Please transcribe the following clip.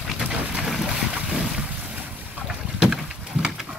(no speech)